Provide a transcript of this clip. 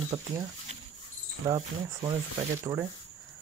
पत्तियां रात में सोने से पहले तोड़ें।